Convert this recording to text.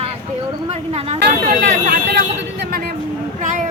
ওরকম আর কি নানা। আপনারা কতদিন মানে প্রায়।